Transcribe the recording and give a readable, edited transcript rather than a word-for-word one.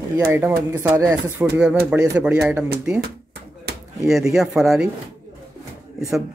ये आइटम और इनके सारे SS footwear में बढ़िया से बढ़िया आइटम मिलती हैं। ये देखिए फरारी, ये सब।